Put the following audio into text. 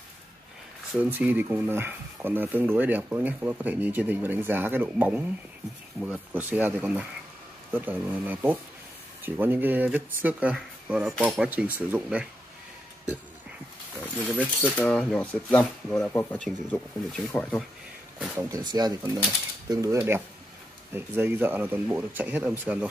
Sơn xi thì cũng còn tương đối đẹp các bác nhé. Các bác có thể nhìn trên hình và đánh giá cái độ bóng mượt của xe thì còn rất là tốt. Chỉ có những cái vết xước nó đã qua quá trình sử dụng đây. Đấy, những cái vết xước nhỏ xước răm nó đã qua quá trình sử dụng không thể tránh khỏi thôi. Còn tổng thể xe thì còn tương đối là đẹp. Đấy, dây dợ là toàn bộ được chạy hết âm sườn rồi.